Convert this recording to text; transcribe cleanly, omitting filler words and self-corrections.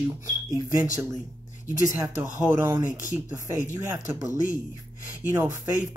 You eventually. You just have to hold on and keep the faith. You have to believe. You know, faith.